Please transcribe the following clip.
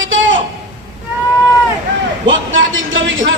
Ito! Huwag natin gawing